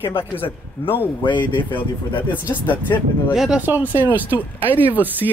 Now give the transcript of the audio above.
Came back, he was like, no way they failed you for that. It's just the tip. And they're like, Yeah, that's what I'm saying. It was too. I didn't even see.